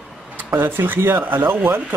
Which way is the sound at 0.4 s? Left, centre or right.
Right.